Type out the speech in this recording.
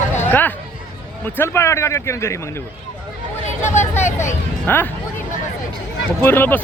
का मग चल पाय गाडी घरी मग निघून. हा, मग पूर्ण बस.